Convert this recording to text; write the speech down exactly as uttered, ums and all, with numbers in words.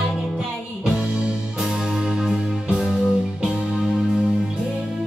あげたい。